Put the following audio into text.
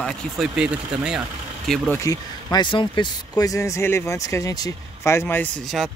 Aqui foi pego aqui também, ó. Quebrou aqui. Mas são coisas relevantes que a gente faz, mas já.